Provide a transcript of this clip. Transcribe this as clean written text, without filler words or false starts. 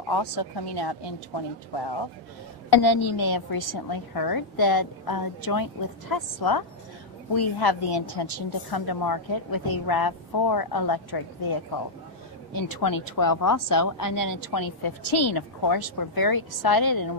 Also coming out in 2012. And then you may have recently heard that joint with Tesla, we have the intention to come to market with a RAV4 electric vehicle in 2012 also. And then in 2015, of course, we're very excited and